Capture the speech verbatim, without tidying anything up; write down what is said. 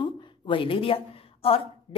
वही लिख दिया। और।